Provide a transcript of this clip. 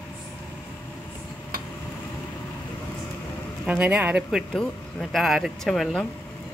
അങ്ങനെ അരപ്പിട്ടു. എന്നിട്ട് അരച്ച വെള്ളം.